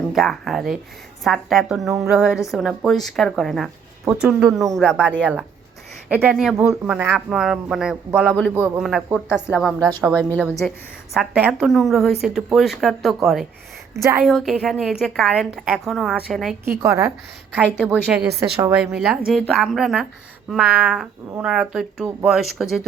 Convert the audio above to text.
আহারে, ছাদটা এত নোংরা হয়ে রয়েছে, মানে পরিষ্কার করে না, প্রচণ্ড নোংরা বাড়িওয়ালা। এটা নিয়ে ভুল মানে আপনার মানে বলা বলি মানে করতেছিলাম আমরা সবাই মিলে যে ছাদটা এত নোংরা হয়েছে, একটু পরিষ্কার তো করে। যাই হোক, এখানে এই যে কারেন্ট এখনও আসে নাই, কি করার, খাইতে বসে গেছে সবাই মিলা। যেহেতু আমরা না, মা ওনারা তো একটু বয়স্ক যেহেতু।